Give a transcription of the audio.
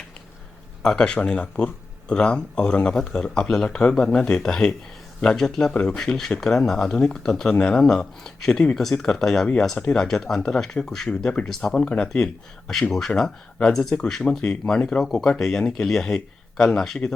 आकाशवाणी नागपूर, राम औरंगाबादकर आपल्याला ठळक बातम्या देत आहे. राज्यातल्या प्रयोगशील शेतकऱ्यांना आधुनिक तंत्रज्ञानानं शेती विकसित करता यावी यासाठी राज्यात आंतरराष्ट्रीय कृषी विद्यापीठ स्थापन करण्यात येईल, अशी घोषणा राज्याचे कृषीमंत्री माणिकराव कोकाटे यांनी केली आहे. काल नाशिक इथं.